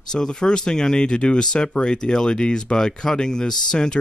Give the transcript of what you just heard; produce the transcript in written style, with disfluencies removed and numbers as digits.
So the first thing I need to do is separate the LEDs by cutting this center